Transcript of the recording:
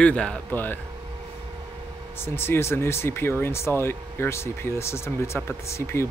Do that, but since you use a new CPU or install your CPU, the system boots up at the CPU.